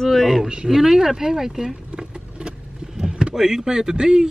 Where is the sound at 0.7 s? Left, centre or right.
Centre.